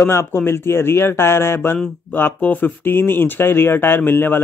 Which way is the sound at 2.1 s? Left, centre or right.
Left.